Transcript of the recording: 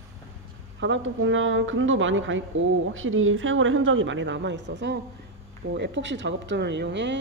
바닥도 보면 금도 많이 가 있고 확실히 세월의 흔적이 많이 남아 있어서 뭐 에폭시 작업 등을 이용해